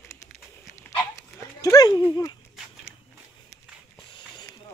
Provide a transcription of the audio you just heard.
Chucky.